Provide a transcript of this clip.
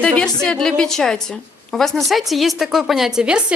Это версия для печати. У вас на сайте есть такое понятие «версия.